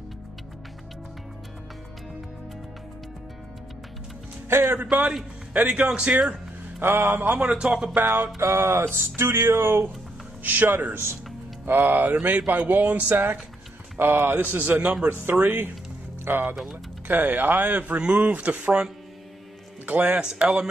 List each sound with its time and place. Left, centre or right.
4.5 s a man's voice: right
4.7 s speech: right
6.8 s music: right
7.3 s a man's voice: centre
8.4 s music: right
10.4 s speech: right
14.8 s speech: centre
15.3 s speech: right; by 18.9 s centre
19.9 s a man's voice: right